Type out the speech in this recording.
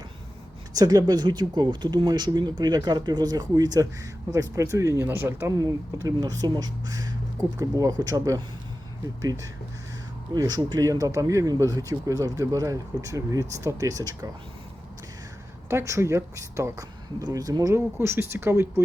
Це для безготівкових. Хто думає, що він прийде картою, розрахується, ну так спрацює, ні, на жаль. Там потрібна сума, щоб покупки була хоча б під. Якщо у клієнта там є, він безготівкою завжди бере хоч від 100 тисяч. Так що якось так, друзі. Можливо, когось щось цікавить по.